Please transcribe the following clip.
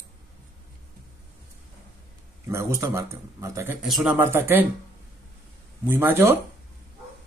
Me gusta Marta Kent. Es una Marta Kent muy mayor.